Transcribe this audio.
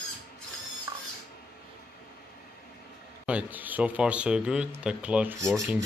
Right, so far so good. The clutch working.